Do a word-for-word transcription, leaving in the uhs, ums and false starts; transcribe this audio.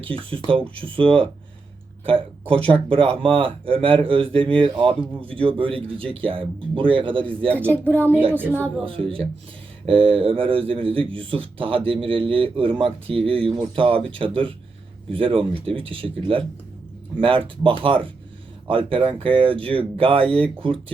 Süs Tavukçusu, Ka- Koçak Brahma, Ömer Özdemir. Abi bu video böyle gidecek yani. Buraya kadar izleyen Kaçak Brahma Bir dakika, olmasın abi o. söyleyeceğim. Ee, Ömer Özdemir dedik. Yusuf Taha Demireli, Irmak T V, Yumurta abi çadır güzel olmuş demiş. Teşekkürler. Mert Bahar, Alperen Kayacı, Gaye Kurt.